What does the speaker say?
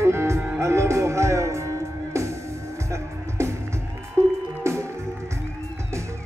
I love Ohio.